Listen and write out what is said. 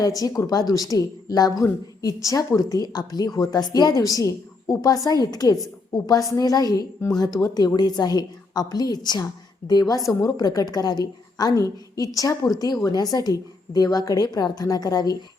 कृपादृष्टी लाभून इच्छापूर्ती आपली होत असते. या दिवशी उपासा इतकेच उपासनेलाही महत्त्व तेवढेच आहे. आपली इच्छा देवासमोर प्रकट करावी आणि इच्छापूर्ती होण्यासाठी देवाकडे प्रार्थना करावी.